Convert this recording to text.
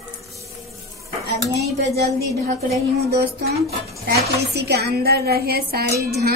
अब यहीं पे जल्दी ढक रही हूँ दोस्तों, ताकि इसी के अंदर रहे सारी झांग।